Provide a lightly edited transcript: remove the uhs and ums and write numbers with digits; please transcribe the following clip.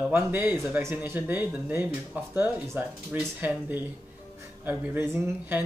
One day is a vaccination day, the day after is like raise hand day. I'll be raising hand.